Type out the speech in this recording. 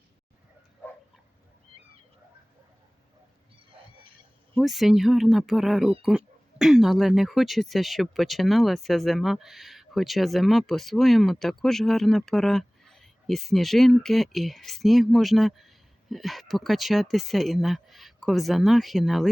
Осінь гарна пора року, але не хочеться, щоб починалася зима, хоча зима по-своєму також гарна пора. І сніжинки, і в сніг можна покачатися, і на ковзанах, і на